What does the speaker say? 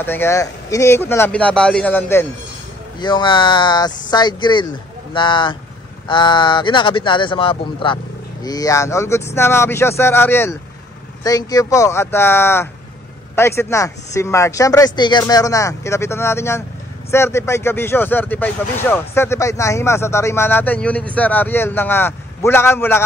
Kaya iniikot na lang, binabali na lang din yung side grill na kinakabit natin sa mga boom truck. Iyan. All goods na mga kabisyo, Sir Ariel. Thank you po. At pa-exit na si Mark. Siyempre, sticker meron na. Kinabitan na natin yan. Certified kabisyo, certified kabisyo, certified na hima sa tarima natin. Unit ni Sir Ariel ng Bulacan, Bulacan.